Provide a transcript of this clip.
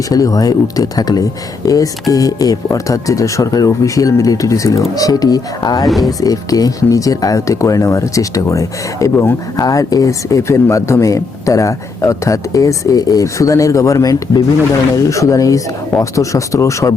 শক্তিশালী হয়ে উঠতে থাকলে SAF অর্থাৎ যেটা সরকারের অফিসিয়াল মিলিটারি ছিল সেটি RSF-কে নিজের আয়ত্তে করে নেওয়ার চেষ্টা করে এবং RSF এর মাধ্যমে তারা অর্থাৎ SAF সুদানের গভর্নমেন্ট বিভিন্ন ধরনের সুদানিজ অস্ত্রশস্ত্র।